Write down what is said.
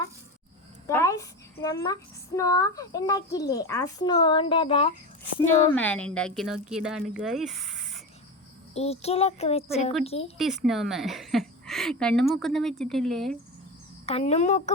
Guys, നമ്മ snow ഉണ്ടാക്കില്ലേ, ആ സ്നോന്റെ snowman ഉണ്ടാക്കി നോക്കിയതാണ് ഗൈസ്. ഈക്കിലൊക്കെ വെച്ച് ഒരു കുട്ടി സ്നോമാൻ. കണ്ണും മൂക്കൊന്നും വെച്ചിട്ടില്ലേ? കണ്ണും മൂക്കും.